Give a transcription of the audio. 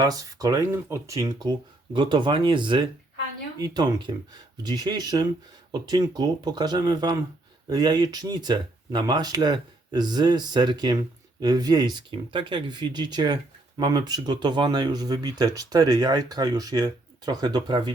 Was w kolejnym odcinku Gotowanie z Hanią i Tomkiem. W dzisiejszym odcinku pokażemy Wam jajecznicę na maśle z serkiem wiejskim. Tak jak widzicie, mamy przygotowane już wybite 4 jajka, już je trochę doprawiliśmy.